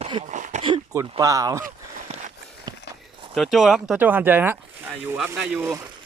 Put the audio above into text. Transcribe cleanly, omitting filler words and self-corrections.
คนป่า โจโจ้ครับโจโจ้หันใจฮะ ได้อยู่ครับได้อยู่